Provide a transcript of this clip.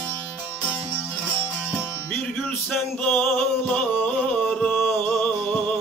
Bir gülsen dağlara.